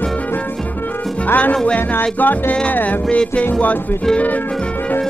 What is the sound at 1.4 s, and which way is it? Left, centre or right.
Speech, left.